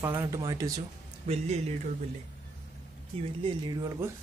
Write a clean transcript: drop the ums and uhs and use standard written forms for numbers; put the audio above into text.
അപ്പോൾ അതങ്ങോട്ട് മാറ്റി വെച്ചു. വലിയ LED ബൾബില്ലേ, ഈ വലിയ LED bulb.